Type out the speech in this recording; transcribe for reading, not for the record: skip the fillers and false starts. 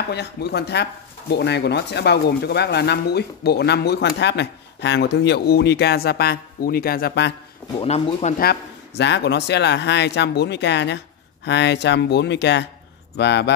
Nhá, mũi khoan tháp. Bộ này của nó sẽ bao gồm cho các bác là 5 mũi, bộ 5 mũi khoan tháp này, hàng của thương hiệu Unica Japan, Unica Japan, bộ 5 mũi khoan tháp, giá của nó sẽ là 240k nhá, 240k và.